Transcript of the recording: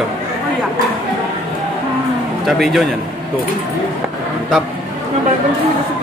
Oh iya. Cabai hijaunya nih. Tuh. Mantap. Yang paling penting.